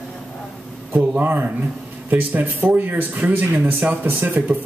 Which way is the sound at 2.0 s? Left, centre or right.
Right.